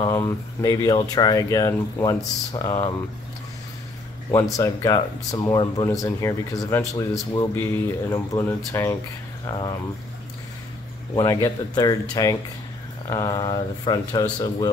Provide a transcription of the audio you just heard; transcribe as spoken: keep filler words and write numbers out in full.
Um, maybe I'll try again once um, once I've got some more Mbunas in here, because eventually this will be an Mbuna tank. Um, when I get the third tank, uh, the Frontosa will.